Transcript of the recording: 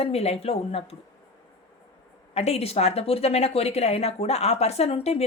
మీ లైఫ్లో ఉన్నప్పుడు. అంటే ఇది స్వార్థపూరితమైన కోరికలే అయినా కూడా ఆ పర్సన్ ఉంటే మీరు.